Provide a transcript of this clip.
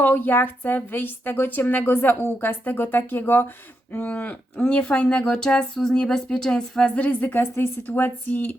Ja chcę wyjść z tego ciemnego zaułka, z tego takiego niefajnego czasu, z niebezpieczeństwa, z ryzyka, z tej sytuacji.